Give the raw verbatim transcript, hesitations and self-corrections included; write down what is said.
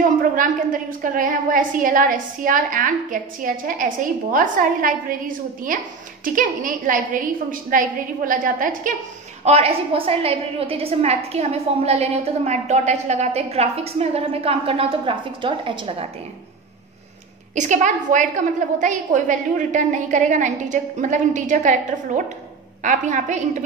हम प्रोग्राम के अंदर यूज कर रहे हैं वो है C L R, S C R and get C H है। ऐसे ही बहुत सारी लाइब्रेरीज होती हैं, ठीक है, इन्हें library function library बोला जाता है, ठीक है। और ऐसी बहुत सारी लाइब्रेरी होती है, जैसे मैथ की हमें फॉर्मूला लेने होते हैं तो math dot H लगाते हैं, ग्राफिक्स में अगर हमें काम करना हो तो graphics dot H लगाते हैं। इसके बाद वॉइड का मतलब होता है ये कोई वैल्यू रिटर्न नहीं करेगा ना, इंटीजर मतलब integer, character, float. आप यहाँ पे इंट।